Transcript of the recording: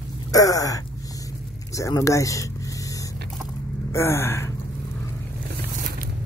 Saya ambil guys.